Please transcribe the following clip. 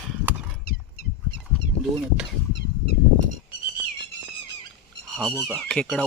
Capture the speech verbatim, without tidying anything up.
दोन आहेत. हा बघा खेकडा.